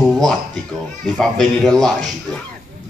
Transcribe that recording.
Lattico, mi fa venire l'acido.